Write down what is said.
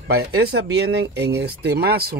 Vaya, esas vienen en este mazo.